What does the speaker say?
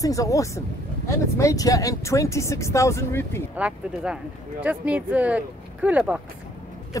Things are awesome. And it's made here and 26,000 rupees. I like the design. Just needs a cooler box. If